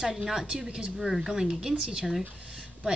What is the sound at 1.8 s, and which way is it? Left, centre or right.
Speech, right.